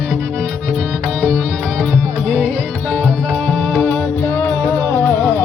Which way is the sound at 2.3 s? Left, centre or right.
Left.